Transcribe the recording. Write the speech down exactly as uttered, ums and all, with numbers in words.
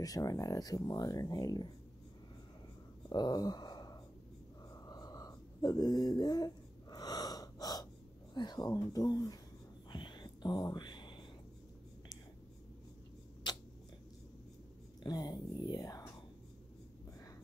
Right now, I got two mother inhaler. Uh, other than that, that's all I'm doing. Um, and yeah.